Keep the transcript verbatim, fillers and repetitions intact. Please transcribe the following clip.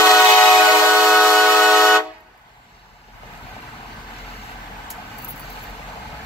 (no speech)